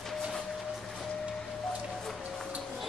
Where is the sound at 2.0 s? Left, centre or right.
Centre.